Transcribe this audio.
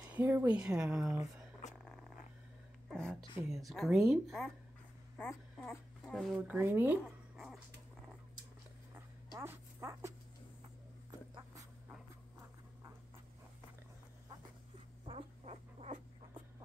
Here we have, that is green, a little greeny.